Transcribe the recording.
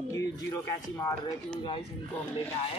कि जीरो कैची मार रहे हैं, क्योंकि गाइस इनको हम लेके आए।